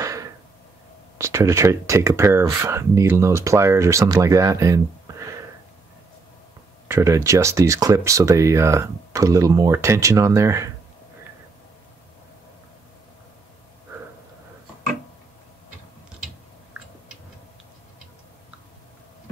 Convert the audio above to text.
Just try to take a pair of needle nose pliers or something like that and try to adjust these clips so they put a little more tension on there.